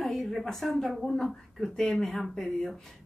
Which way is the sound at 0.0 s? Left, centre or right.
Centre.